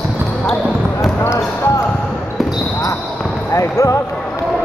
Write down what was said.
Hey, good hustle.